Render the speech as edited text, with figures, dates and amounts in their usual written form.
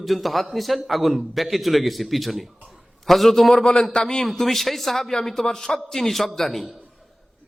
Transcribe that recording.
পর্যন্ত হাত নিছেন, আগুন ব্যাকে চলে গেছে পিছনে। হযরত উমর বলেন, তামিম তুমি সেই সাহাবী, আমি তোমার সব চিনি, সব জানি।